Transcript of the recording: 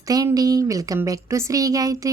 అండి, welcome back to Sri Gayatri.